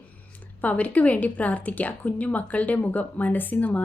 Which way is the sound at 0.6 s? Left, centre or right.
Left.